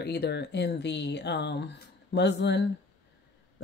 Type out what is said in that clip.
Either in the muslin.